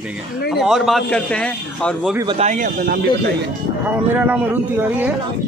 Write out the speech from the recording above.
हम और बात करते हैं और वो भी बताएंगे, अपना नाम भी बताइए। हाँ, मेरा नाम अरुण तिवारी है।